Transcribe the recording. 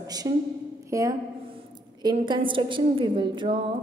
Here in construction we will draw.